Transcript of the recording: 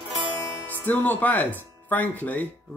Still not bad, frankly.